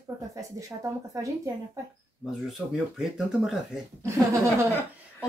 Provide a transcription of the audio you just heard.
Por café, se deixar, toma café o dia inteiro, né, pai? Mas eu sou meio preto, então toma café.